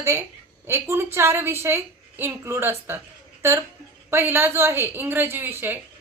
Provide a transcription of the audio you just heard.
एकूण चार विषय इन्क्लूड असतात. तर पहिला जो आहे इंग्रजी विषय.